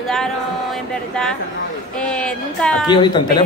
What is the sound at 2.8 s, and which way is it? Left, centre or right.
Speech, centre.